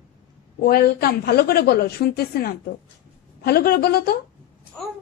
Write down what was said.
Welcome, ভালো করে বলো, শুনতেছি না তো, ভালো করে বলো তো।